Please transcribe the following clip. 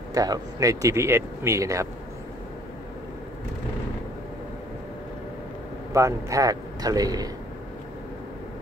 แต่ใน GPS มีนะครับ บ้านแพรกทะเล